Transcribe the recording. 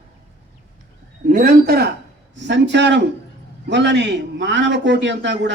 నిరంతర సంచారం వల్లనే మానవ కోటి అంతా కూడా.